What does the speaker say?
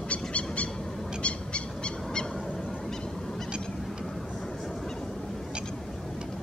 (no speech)